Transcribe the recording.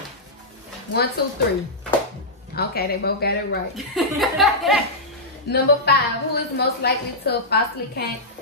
1, 2, 3. Okay, they both got it right. Number 5, who is most likely to falsely